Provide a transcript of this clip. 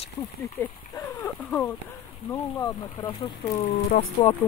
рублей. Вот. Ну ладно, хорошо, что расплату.